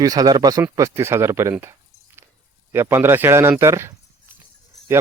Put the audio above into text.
20,000पासून 35,000पर्यंत. या 15 शेळ्यानंतर या.